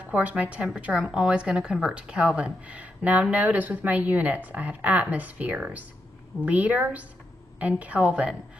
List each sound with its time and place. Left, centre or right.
0.0 s speech: right